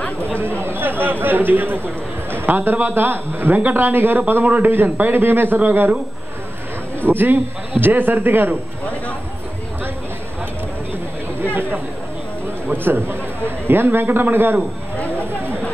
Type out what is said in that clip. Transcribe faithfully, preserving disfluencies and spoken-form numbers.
ఆ తర్వాత వెంకటరాణి గారు పదమూడో డివిజన్, పైడి భీమేశ్వరరావు గారు, జి జె సరితి గారు వచ్చారు. ఎన్ వెంకటరమణ గారు.